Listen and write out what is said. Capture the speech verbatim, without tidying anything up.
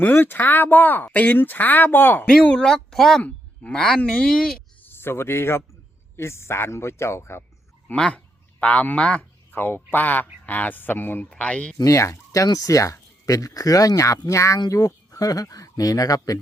มือชาบ่ตีนชาบ่นิ้วล็อกพร้อม มานี้ สวัสดีครับ อีสานบ่เจ้าครับ มา ตามมา เข้าป่าหาสมุนไพรเนี่ย จังเสียเป็นเครือหยาบยางอยู่ นี่นะครับเป็น